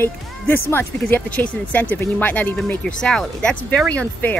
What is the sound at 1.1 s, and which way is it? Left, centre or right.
Speech, left.